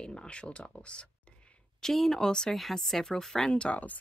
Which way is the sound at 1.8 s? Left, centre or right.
Centre.